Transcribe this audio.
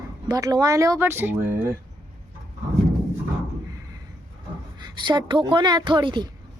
બાટલો વાય લેવો પડશે. ઓવે. સેટ ઠોકો ને થોડીથી.